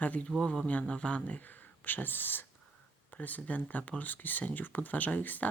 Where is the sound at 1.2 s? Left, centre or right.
Left.